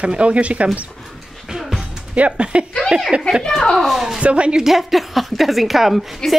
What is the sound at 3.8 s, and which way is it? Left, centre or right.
Speech, centre.